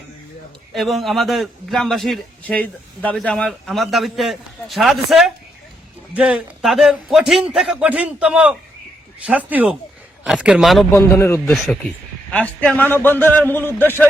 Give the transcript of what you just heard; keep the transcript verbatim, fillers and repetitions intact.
এবং আমাদের গ্রামবাসীর সেই দাবিতে আমার আমার দাবিতে সাড়া দিছে যে তাদের কঠিন থেকে কঠিনতম শাস্তি হোক। আজকের মানববন্ধনের উদ্দেশ্য কি? আজকের মানববন্ধনের মূল উদ্দেশ্য।